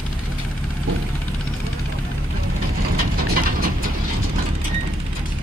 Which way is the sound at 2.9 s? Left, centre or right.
Right.